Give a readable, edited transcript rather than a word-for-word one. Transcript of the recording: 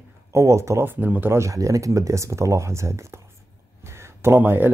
أول طرف من المتراجح اللي أنا كنت بدي أثبتها. لاحظ هذا الطرف طلع معي.